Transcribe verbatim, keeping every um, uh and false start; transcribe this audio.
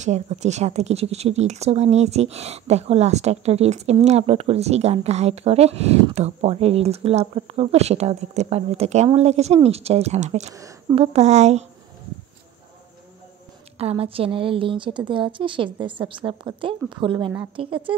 Share করছি, সাথে কিছু কিছু রিলসও বানিয়েছি। দেখো লাস্টে একটা রিলস এমনি আপলোড করেছি গানটা হাইড করে, তো পরে রিলসগুলো আপলোড করবো, সেটাও দেখতে পারবে। তো কেমন লেগেছে নিশ্চয়ই জানাবে। বাই। আর আমার চ্যানেলের লিঙ্ক যেটা দেওয়া আছে সেটাতে সাবস্ক্রাইব করতে ভুলবে না, ঠিক আছে?